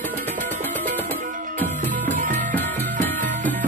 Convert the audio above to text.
(no speech)